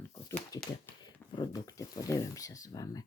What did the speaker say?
Тут тільки продукти. Подивимося з вами.